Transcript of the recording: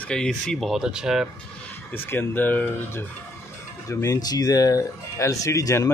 इसका एसी बहुत अच्छा है। इसके अंदर जो मेन चीज़ है, LCD genuine.